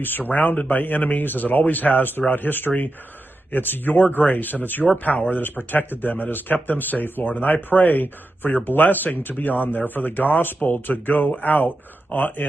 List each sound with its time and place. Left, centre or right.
0.0 s a man's voice: left
4.0 s a man's voice: left